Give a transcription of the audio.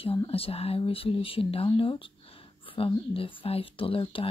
As a high-resolution download from the $5.